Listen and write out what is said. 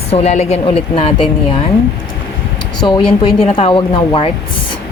So, lalagyan ulit natin yan. So, yan po yung tinatawag na warts.